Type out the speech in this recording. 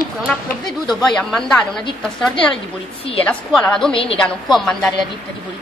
Non ha provveduto poi a mandare una ditta straordinaria di pulizie. La scuola la domenica non può mandare la ditta di pulizie.